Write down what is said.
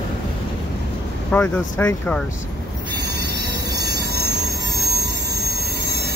Probably those tank cars.